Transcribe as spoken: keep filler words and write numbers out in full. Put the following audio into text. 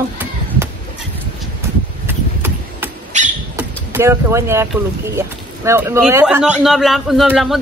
Quiero que Wendy haga culuquilla. Me, me y no, no hablamos, no hablamos.